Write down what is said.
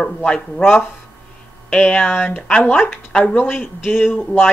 Like rough, and I really do